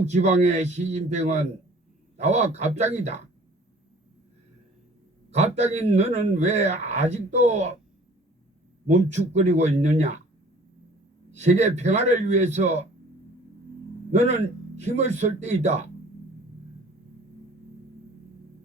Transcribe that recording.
지방의 시진핑은 나와 갑장이다. 갑장인 너는 왜 아직도 멈추거리고 있느냐? 세계 평화를 위해서 너는 힘을 쓸 때이다.